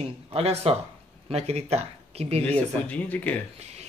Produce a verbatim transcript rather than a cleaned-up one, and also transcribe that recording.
Olha só como é que ele tá. Que beleza. E esse pudim de quê?